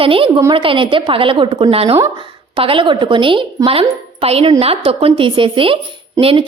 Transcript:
కానీ గుమ్మడికాయనైతే పగలగొట్టుకున్నాను. పగలగొట్టుకొని మనం పైనున్న తొక్కును తీసేసి నేను.